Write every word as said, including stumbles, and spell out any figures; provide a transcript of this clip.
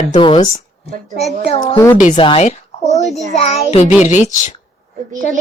Those But those who desire who desire to be rich. To be.